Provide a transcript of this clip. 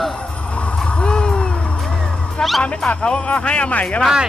ถ้าปลาไม่ตักเขาก็ให้เอาใหม่ใช่ป่ะ ใช่